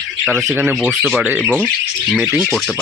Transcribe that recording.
তারা সেখানে বসতে পারে এবং মেটিং করতে পারে।